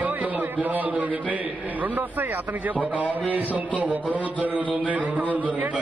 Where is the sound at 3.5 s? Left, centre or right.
Right.